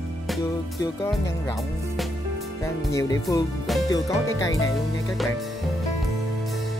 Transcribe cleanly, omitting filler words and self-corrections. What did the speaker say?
Chưa có nhân rộng ra nhiều địa phương vẫn chưa có cái cây này luôn nha các bạn.